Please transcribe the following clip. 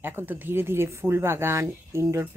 এখন তো ধীরে ধীরে ফুল বাগান, ইনডোর।